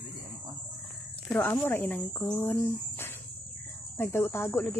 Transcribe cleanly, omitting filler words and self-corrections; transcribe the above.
Pero amo ra inangkon. Nagtago-tago lagi.